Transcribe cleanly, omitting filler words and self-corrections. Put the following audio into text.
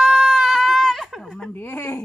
น มันดี